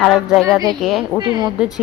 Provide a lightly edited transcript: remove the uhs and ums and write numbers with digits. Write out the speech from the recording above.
আরেক জায়গা থেকে ওটির মধ্যে।